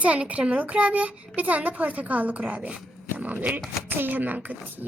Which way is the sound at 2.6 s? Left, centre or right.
Right.